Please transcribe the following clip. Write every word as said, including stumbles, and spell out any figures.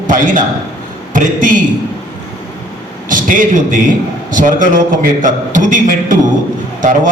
పైన ప్రతి స్టేజ్ ఉంది. స్వర్గలోకం యొక్క తుది మెట్టు తర్వాత.